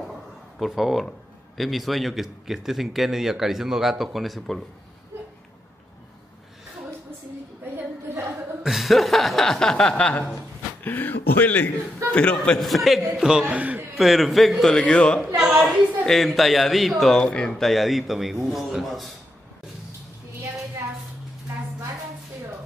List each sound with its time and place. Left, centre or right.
0.6 s a man's voice: centre
7.7 s a sound: right
8.6 s a man's voice: centre
10.8 s speech: left
12.5 s a man's voice: centre
13.5 s a man's voice: right
13.9 s a man's voice: centre
14.7 s a man's voice: centre
15.3 s a sound: centre
16.1 s a man's voice: centre
17.2 s a man's voice: centre